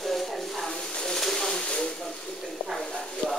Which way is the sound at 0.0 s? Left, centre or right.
Centre.